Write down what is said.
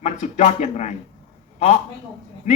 มันสุดยอดอย่างไร เพราะ ไม่งงใช่ไหม